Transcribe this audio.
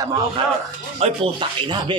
Mga karera. Ay, puta ina, be.